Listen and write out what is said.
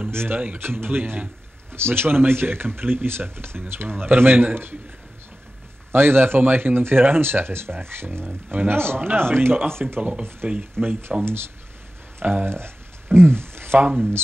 Stage. Completely. Yeah. We're trying to make it a completely separate thing as well. But I mean, are you therefore making them for your own satisfaction then? I mean, that's... No, I think a lot of the Mekons fans.